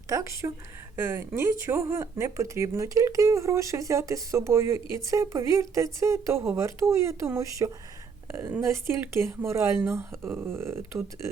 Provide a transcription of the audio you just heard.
Так що нічого не потрібно, тільки гроші взяти з собою. І це, повірте, це того вартує, тому що настільки морально тут.